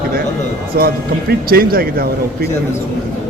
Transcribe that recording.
ಇದೆ. ಸೊ ಅದು complete change ಆಗಿದೆ ಅವರ ಒಪಿನಿಯನ್.